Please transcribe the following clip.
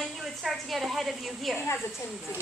He would start to get ahead of you here. He has a tendency.